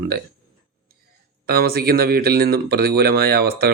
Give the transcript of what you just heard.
താമസിക്കുന്ന വീട്ടിൽ നിന്നും പ്രതികൂലമായ അവസ്ഥകൾ.